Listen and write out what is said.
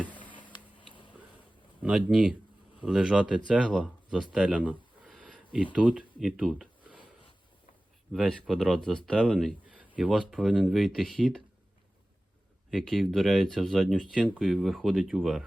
На дні лежати цегла застеляна і тут, і тут. Весь квадрат застелений, і у вас повинен вийти хід, який вдаряється в задню стінку і виходить уверх.